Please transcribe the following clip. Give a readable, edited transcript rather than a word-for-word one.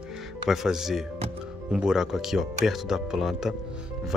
Vai fazer um buraco aqui, ó, perto da planta.